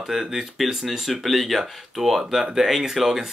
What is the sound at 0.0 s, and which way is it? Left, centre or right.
Speech, centre.